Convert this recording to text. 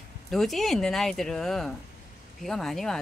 노지에 있는 아이들은 비가 많이